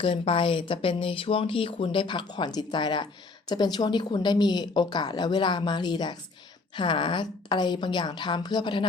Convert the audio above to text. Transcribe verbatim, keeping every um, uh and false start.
กินไป จะเป็นในช่วงที่คุณได้พักผ่อนจิตใจแล้ว จะเป็นช่วงที่คุณได้มีโอกาสและเวลามารีแลกซ์หาอะไรบางอย่างทำเพื่อพัฒนา